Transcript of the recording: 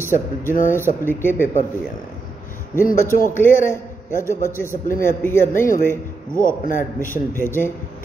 जिन्होंने सप्ली के पेपर दिए हुए हैं। जिन बच्चों को क्लियर है या जो बच्चे सप्ली में अपीयर नहीं हुए वो अपना एडमिशन भेजें।